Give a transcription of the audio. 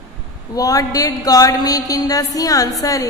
What did God make in the sea? Answer.